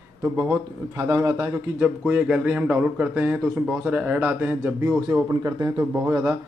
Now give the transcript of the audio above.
तो बहुत फ़ायदा हो जाता है, क्योंकि जब कोई गैलरी हम डाउनलोड करते हैं तो उसमें बहुत सारे ऐड आते हैं, जब भी उसे ओपन करते हैं तो बहुत ज़्यादा।